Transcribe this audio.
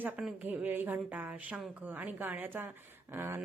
आपण वेळी घंटा, शंख आणि गाण्याचा.